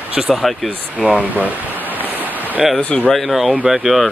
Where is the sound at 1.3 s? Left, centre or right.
Right.